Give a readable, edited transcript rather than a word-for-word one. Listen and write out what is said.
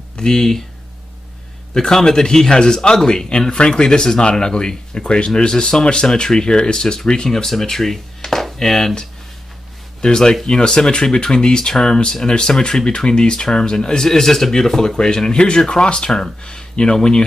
The comment that he has is ugly, and frankly, this is not an ugly equation. There's just so much symmetry here. It's just reeking of symmetry, and there's like, you know, symmetry between these terms, and there's symmetry between these terms, and it's just a beautiful equation. And here's your cross term. You know, when you